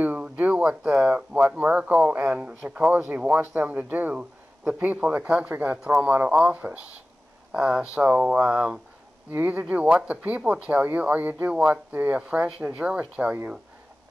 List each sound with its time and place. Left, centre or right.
0.0 s speech: right
9.3 s speech: right